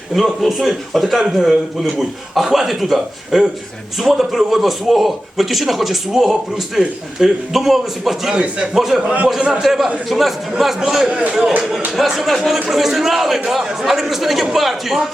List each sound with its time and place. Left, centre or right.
0.1 s a man's voice: centre
11.1 s a man's voice: right
11.9 s a man's voice: centre